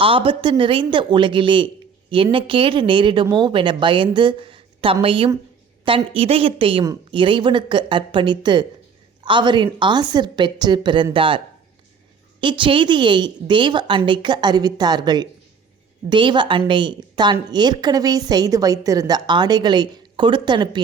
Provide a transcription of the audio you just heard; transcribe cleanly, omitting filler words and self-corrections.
ஆபத்து நிறைந்த உலகிலே என்ன கேடு நேரிடுமோவென பயந்து தம்மையும் தன் இதயத்தையும் இறைவனுக்கு அர்ப்பணித்து அவரின் ஆசிர் பெற்று பிறந்தார். இச்செய்தியை தேவ அன்னைக்கு அறிவித்தார்கள். தேவ அன்னை தான் ஏற்கனவே செய்து வைத்திருந்த ஆடைகளை கொடுத்தனுப்பி.